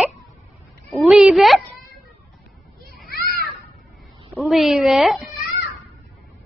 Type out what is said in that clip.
Leave it. Leave it.